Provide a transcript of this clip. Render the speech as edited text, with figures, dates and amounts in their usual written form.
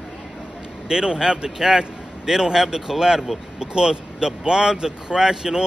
They don't have the cash. They don't have the collateral because the bonds are crashing.